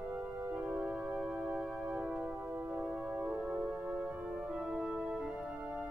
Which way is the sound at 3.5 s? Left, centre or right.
Centre.